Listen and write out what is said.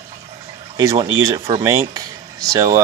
He's wanting to use it for mink, so